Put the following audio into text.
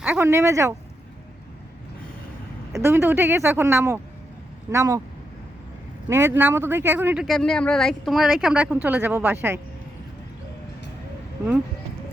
এখন নেমে যাও, তুমি তো উঠে গেছো, এখন নামো নামো, নেমে নামো তো দেখি এখন একটু কেমনে আমরা রাখি তোমার রেখে আমরা এখন চলে যাবো বাসায়। হুম।